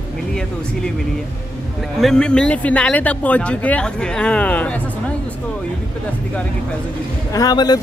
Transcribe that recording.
मिली है तो उसी लिए मिली है। मिलने फिनाले तक पहुंच चुके हैं। हाँ। ऐसा सुना है कि उसको यूट्यूब पे ऐसे दिखा रहे हैं कि फैजू जीत। हाँ, मतलब।